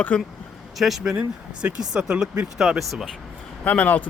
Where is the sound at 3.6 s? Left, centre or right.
Centre.